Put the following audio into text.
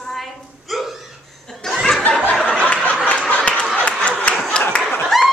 Time.